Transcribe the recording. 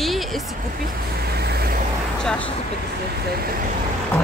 И си купих чаша за 50 цента.